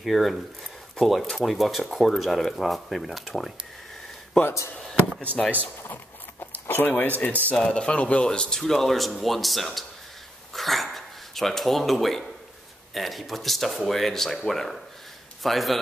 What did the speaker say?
Here and pull like 20 bucks of quarters out of it. Well, maybe not 20, but it's nice. So anyways, it's the final bill is $2.01. Crap. So I told him to wait, and he put the stuff away, and he's like, whatever. 5